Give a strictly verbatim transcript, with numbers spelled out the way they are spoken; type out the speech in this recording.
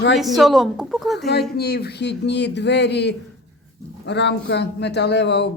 І соломку поклади. Хатні вхідні двері, рамка металева.